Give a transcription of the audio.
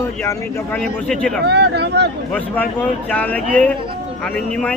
যে আমি দোকানে বসেছিলাম, বসবার পর চা লাগিয়ে আমি নিমাই।